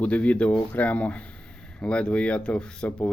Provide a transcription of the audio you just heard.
Буде відео окремо. Ледве я то все.